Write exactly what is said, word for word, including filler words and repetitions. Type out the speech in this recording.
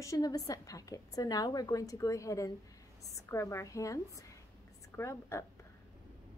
Of a scent packet. So now we're going to go ahead and scrub our hands. Scrub up.